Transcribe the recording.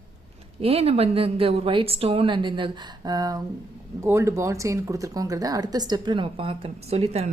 ஏன் நம்ம இங்கே ஒரு white stone and இந்த கோல்டு பால் செயின் கொடுத்துருக்கோங்கிறத அடுத்த ஸ்டெப்பில் நம்ம பார்க்கணும், சொல்லித்தரேன்.